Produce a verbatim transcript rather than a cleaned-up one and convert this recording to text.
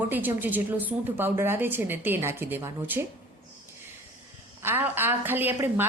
મોટી ચમચી જેટલો સૂંઠ પાવડર આવે છે ને તે નાખી દેવાનો છે. આ આ ખાલી આપણે.